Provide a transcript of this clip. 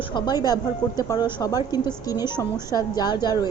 সবাই ব্যবহার করতে পারো, সবার কিন্তু স্কিনের সমস্যা যা যা রয়েছে।